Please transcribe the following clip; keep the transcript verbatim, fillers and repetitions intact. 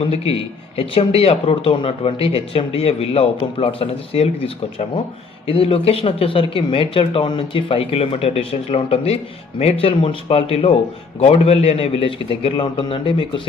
ముందుకి హెచ్ఎండిఏ అప్రూవ్డ్తో ఉన్నటువంటి HMDA villa open plots అనేది సేల్కి తీసుకొచ్చాము. ఇది లొకేషన్ వచ్చేసరికి మేడ్చల్ టౌన్ నుంచి ఫైవ్ కిలోమీటర్ డిస్టెన్స్లో ఉంటుంది. మేడ్చల్ మున్సిపాలిటీలో గౌడవెల్లి అనే విలేజ్కి దగ్గరలో ఉంటుందండి. మీకు.